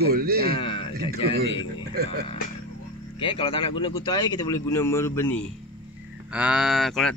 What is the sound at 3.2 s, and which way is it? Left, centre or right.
A man's voice, centre.